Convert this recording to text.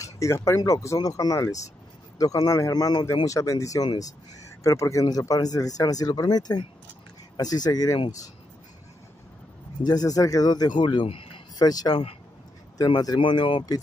Y Gasparín Blog, son dos canales. Dos canales, hermanos, de muchas bendiciones. Pero porque nuestro Padre Celestial así lo permite, así seguiremos. Ya se acerca el 2 de julio, fecha del matrimonio.